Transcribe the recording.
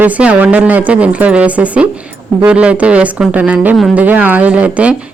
ఆ ఉండలను అయితే దీంట్లో వేసేసి బూరెలు అయితే వేసుకుంటానండి. ముందుగా ఆయిల్ అయితే